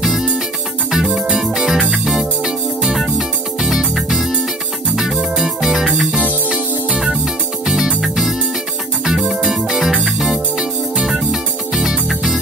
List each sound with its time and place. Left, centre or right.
0.0 s music: centre
7.6 s music: centre
10.3 s music: centre